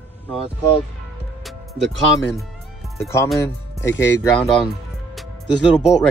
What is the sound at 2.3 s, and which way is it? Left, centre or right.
Speech, centre.